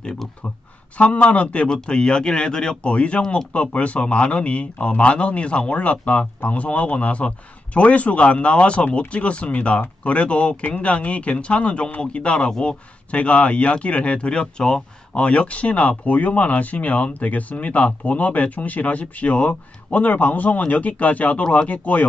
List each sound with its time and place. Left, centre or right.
0.9 s speech: left
1.7 s speech: left
13.1 s speech: left